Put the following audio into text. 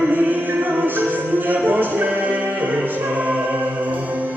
Miłość mnie pociesza.